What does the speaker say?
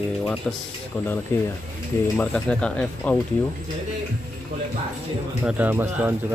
Wates Gondanglegi ya, di markasnya KF Audio. Ada Mas Tuan juga.